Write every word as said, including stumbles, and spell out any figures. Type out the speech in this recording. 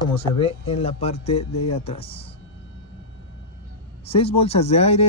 Como se ve en la parte de atrás. Seis bolsas de aire.